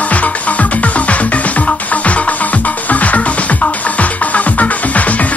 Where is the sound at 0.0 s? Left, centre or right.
Left.